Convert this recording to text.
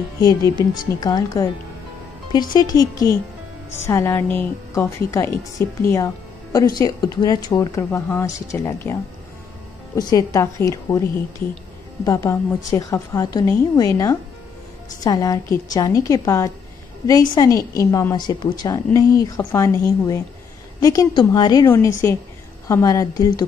Hair ribbons निकाल कर फिर से ठीक की। सालार ने कॉफ़ी का एक सिप लिया और उसे अधूरा छोड़कर वहाँ से चला गया। उसे ताख़ीर हो रही थी। बाबा मुझसे खफा तो नहीं हुए ना? सालार के जाने के बाद रईसा ने इमामा से पूछा। नहीं, खफा नहीं हुए, लेकिन तुम्हारे रोने से हमारा दिल।